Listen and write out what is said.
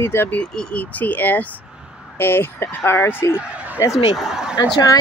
Sweetsart. That's me. I'm trying.